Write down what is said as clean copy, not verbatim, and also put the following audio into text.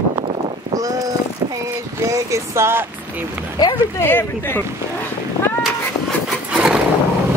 Gloves, pants, jacket, socks, everything. Everything. Everything.